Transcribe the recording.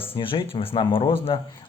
Сніжить, весна морозна.